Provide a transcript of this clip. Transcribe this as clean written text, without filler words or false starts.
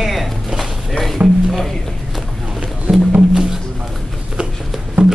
There you go.